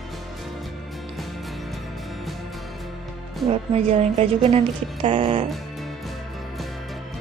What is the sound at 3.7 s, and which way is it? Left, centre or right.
A woman's voice, right.